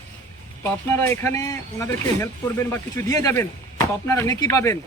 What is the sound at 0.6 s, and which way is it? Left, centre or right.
Speech, centre.